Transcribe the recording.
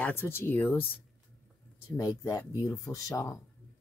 That's what you use to make that beautiful shawl.